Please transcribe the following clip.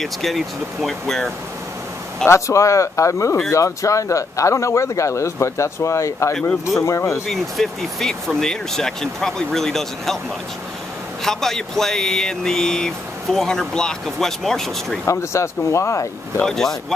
It's getting to the point where. That's why I moved. I'm trying to, I don't know where the guy lives, but that's why I moved from where I was. Moving 50 feet from the intersection probably really doesn't help much. How about you play in the 400 block of West Marshall Street? I'm just asking why, though. Why?